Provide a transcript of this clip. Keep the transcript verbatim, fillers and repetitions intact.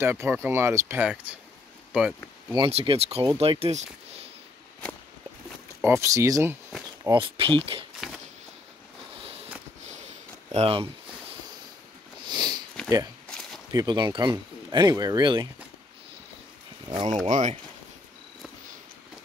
That parking lot is packed. But once it gets cold like this, off season, off peak, um, yeah, people don't come anywhere really. I don't know why.